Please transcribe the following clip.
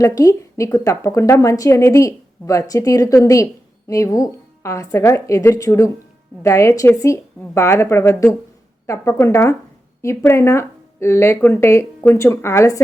లకి నీకు తప్పకుండా మంచి అనేది వచ్చి తీరుతుంది. నీవు ఆశగా ఎదురుచూడు. దయచేసి బాధపడవద్దు. తప్పకుండా ఇప్పుడైనా లేకుంటే కొంచెం ఆలస్యం.